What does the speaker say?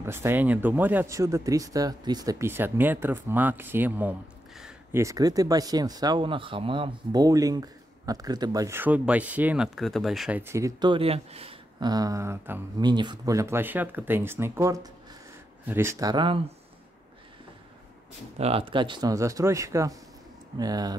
Расстояние до моря отсюда 300-350 метров максимум. Есть крытый бассейн, сауна, хамам, боулинг, открытый большой бассейн, открытая большая территория, там мини-футбольная площадка, теннисный корт, ресторан. От качественного застройщика.